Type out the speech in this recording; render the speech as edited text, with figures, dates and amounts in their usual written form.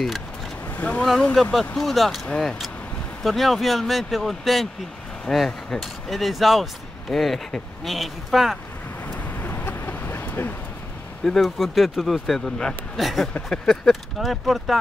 Dopo una lunga battuta, torniamo finalmente contenti ed esausti. Chi fa? Vedo che contento tu stai tornando. Non è importante.